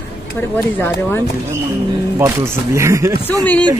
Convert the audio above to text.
What is the other one? Batu Sudi. So many.